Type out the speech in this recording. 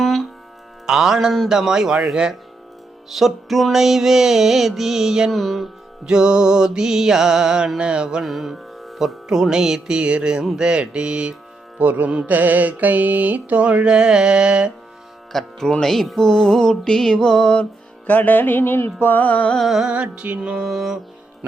ஆனந்தமாய் வாழ்க. சொற்றுணை வேதியன் ஜோதியானவன் பொற்றுணை திருந்தடி பொருந்த கை தொழ கற்றுணை பூட்டிவோர் கடலினில் பாற்றினோ.